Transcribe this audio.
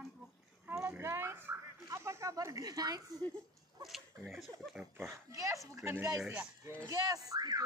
Halo guys, apa kabar guys? Ini seperti apa? Guys, bukan guys ya. Guys.